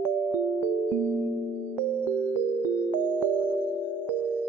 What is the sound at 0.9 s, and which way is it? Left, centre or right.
Music, right.